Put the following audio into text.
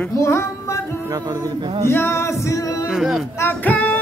Muhammadu Yasin.